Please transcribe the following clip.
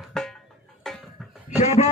شاباش.